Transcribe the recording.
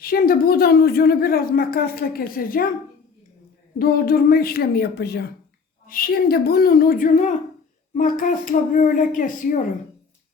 Şimdi buradan ucunu biraz makasla keseceğim. Doldurma işlemi yapacağım. Şimdi bunun ucunu makasla böyle kesiyorum.